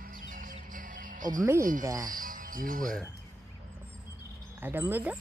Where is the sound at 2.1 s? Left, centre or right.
Right.